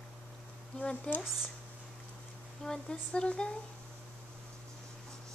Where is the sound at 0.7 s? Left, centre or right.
Left.